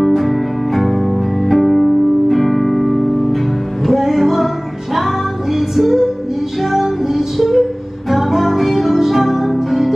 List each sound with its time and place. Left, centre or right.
0.0 s music: centre